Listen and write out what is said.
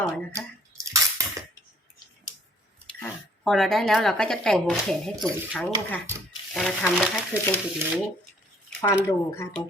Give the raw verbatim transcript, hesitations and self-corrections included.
ต่อนะคะ ค่ะ พอเราได้แล้วเราก็จะแต่งหัวแขนให้สวยอีกครั้งนึงค่ะพอเราทำนะคะ คือตรงจุดนี้ ความโด่งค่ะตรง